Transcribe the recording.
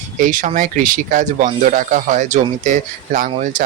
এই সময় কৃষিকাজ বন্ধ রাখা হয়, জমিতে লাঙল।